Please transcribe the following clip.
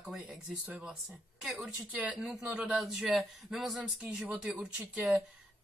Takový existuje vlastně. Je určitě nutno dodat, že mimozemský život je určitě.